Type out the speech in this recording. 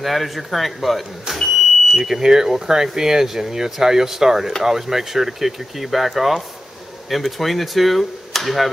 That is your crank button. You can hear it will crank the engine, and that's how you'll start it. Always make sure to kick your key back off. In between the two, you have